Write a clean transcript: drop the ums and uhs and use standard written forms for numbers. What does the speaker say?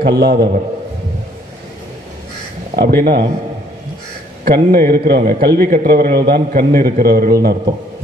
கல்லாதவர் அப்படின்னா கண்ணு இருக்கிறவங்க, கல்வி கற்றவர்கள் தான் கண் இருக்கிறவர்கள்னு அர்த்தம்.